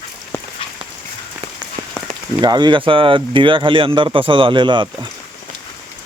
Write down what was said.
गावी कसा दिव्याखाली अंधार तसा झालेला आता.